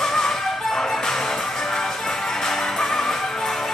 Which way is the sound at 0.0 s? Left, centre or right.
Centre.